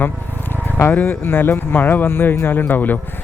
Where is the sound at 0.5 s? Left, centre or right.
Left.